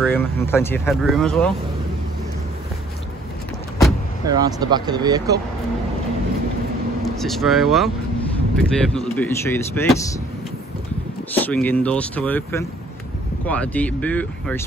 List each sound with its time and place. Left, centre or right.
0.0 s speech: centre
4.3 s speech: centre
7.2 s speech: centre
11.3 s speech: centre